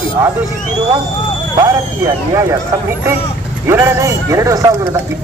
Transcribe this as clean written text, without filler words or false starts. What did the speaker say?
ಆದೇಶಿಸಿರುವ ಭಾರತೀಯ ನ್ಯಾಯ ಸಂಹಿತೆ 2ನೇ 2000.